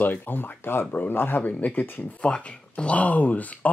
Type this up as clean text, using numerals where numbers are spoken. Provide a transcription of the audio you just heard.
Like, oh my god, bro, not having nicotine fucking blows.